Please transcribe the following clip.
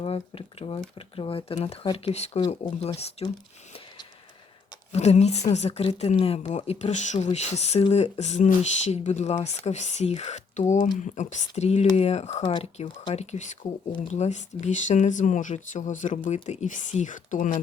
Прикриваю, прикриваю. Та над Харківською областю буде міцно закрите небо. І прошу вищі сили, знищіть, будь ласка, всіх, хто обстрілює Харків, Харківську область. Більше не зможуть цього зробити. І всі, хто на